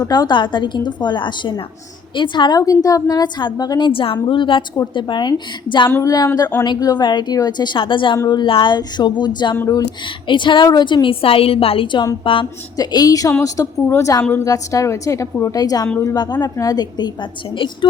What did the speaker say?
এতটাও তাড়াতাড়ি কিন্তু ফল আসে না। এছাড়াও কিন্তু আপনারা ছাদ বাগানে জামরুল গাছ করতে পারেন। জামরুলের আমাদের অনেকগুলো ভ্যারাইটি রয়েছে, সাদা জামরুল, লাল, সবুজ জামরুল, এছাড়াও রয়েছে মিসাইল, বালিচম্পা। তো এই সমস্ত পুরো জামরুল গাছটা রয়েছে, এটা পুরোটাই জামরুল বাগান, আপনারা দেখতেই পাচ্ছেন। একটু।